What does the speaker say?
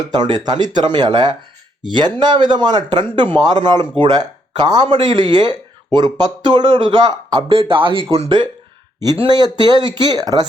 தன்னுடைய தனித்திறமையால் என்ன விதமான ட்ரெண்டு மாறினாலும் கூட காமெடியிலேயே ஒரு 10 வருடத்துக்காக அப்டேட் ஆகி கொண்டு இன்னைய தேதிக்கு.